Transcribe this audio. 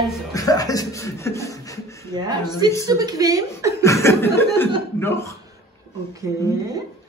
Also. Ja, sitzt du bequem? Noch? Okay.